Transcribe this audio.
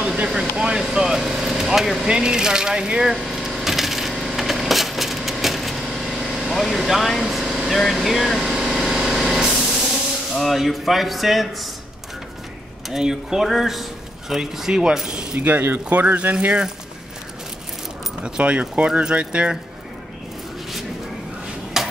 The different coins, so all your pennies are right here. All your dimes, they're in here. Your 5 cents and your quarters. So you can see what you got, your quarters in here. That's all your quarters right there.